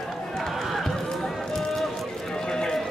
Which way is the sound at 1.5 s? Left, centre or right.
Centre.